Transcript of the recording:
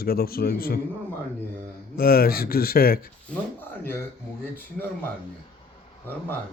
Gadał wczoraj, że... Nie, normalnie. Weź, Grzesiek. Normalnie, mówię ci normalnie. Normalnie.